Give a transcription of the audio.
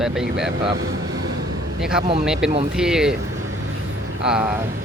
ไปอีกแบบครับ นี่ครับมุมนี้เป็นมุมที่